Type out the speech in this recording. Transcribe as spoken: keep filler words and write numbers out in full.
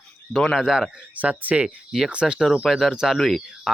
दोन हजार सातशे एकसष्ट रुपये दर चालू आहे.